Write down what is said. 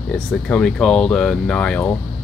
It's the company called Nyle.